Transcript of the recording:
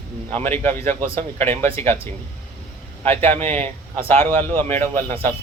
America visa కోసం ఇక్కడ ఎంబసీకి వచ్చింది. అయితే ఆమె ఆ సార్ వాళ్ళు, ఆ మేడం వాళ్ళు నా.